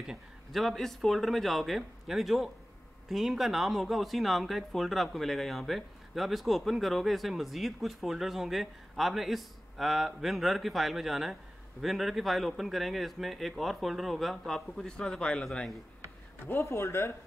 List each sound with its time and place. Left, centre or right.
0.0 s speech: centre
16.4 s speech: left